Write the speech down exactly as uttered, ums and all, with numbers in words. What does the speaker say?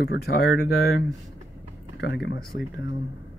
Super tired today. I'm trying to get my sleep down.